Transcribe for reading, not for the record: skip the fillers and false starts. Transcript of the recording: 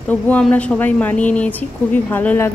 তবুও আমরা সবাই মানিয়ে নিয়েছি, খুবই ভালো লাগলো।